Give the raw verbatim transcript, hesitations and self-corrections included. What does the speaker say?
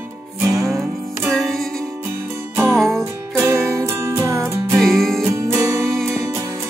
Finally free all the pain from not being me.